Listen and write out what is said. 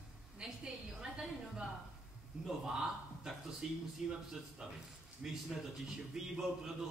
Nechte jí, ona je tady nová. Nová? Tak to si ji musíme představit. My jsme totiž výbor pro